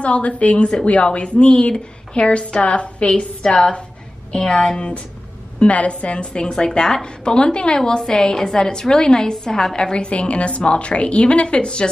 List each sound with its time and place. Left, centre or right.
0.0 s a woman's voice: left